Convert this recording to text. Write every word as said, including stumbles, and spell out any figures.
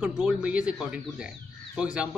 Control measures according to that. For example,